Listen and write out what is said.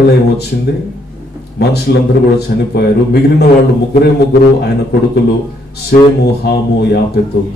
ప్రళయం వచ్చింది, మనుషులందరూ కూడా చనిపోయారు. మిగిలిన వాళ్ళు ముగ్గురే ముగ్గురు ఆయన కొడుకులు, షేము, హాము, యాపెతు.